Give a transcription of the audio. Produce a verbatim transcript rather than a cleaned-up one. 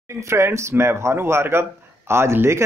Friends, मैं भानु भार्गव आज लेकर।